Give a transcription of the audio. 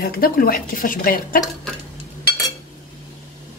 هكذا كل واحد كيفاش بغى يرقد.